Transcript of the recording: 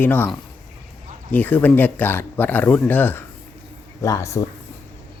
พี่น้อง นี่คือบรรยากาศวัดอรุณเด้อ ล่าสุด